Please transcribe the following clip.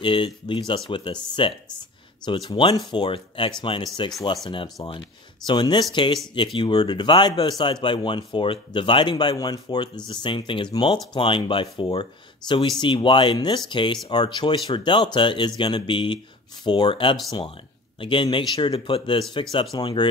It leaves us with a 6. So it's 1/4 x minus 6 less than epsilon. So in this case, if you were to divide both sides by 1/4, dividing by 1/4 is the same thing as multiplying by 4. So we see why in this case, our choice for delta is going to be 4 epsilon. Again, make sure to put this fixed epsilon greater